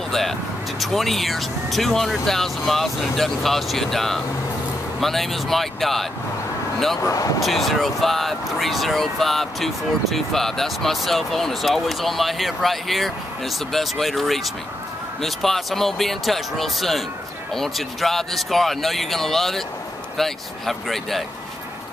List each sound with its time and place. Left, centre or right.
0.1 s speech: centre
7.0 s speech: left
7.3 s speech: centre